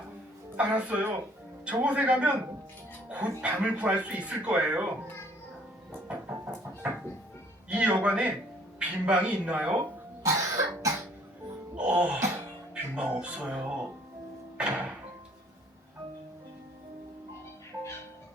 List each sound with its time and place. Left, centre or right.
0.5 s speech: centre
5.9 s music: right
7.7 s speech: centre
10.2 s cough: right
11.7 s music: centre
12.7 s speech: centre
14.7 s music: centre